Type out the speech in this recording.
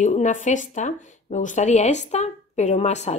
Una cesta, me gustaría esta, pero más alta.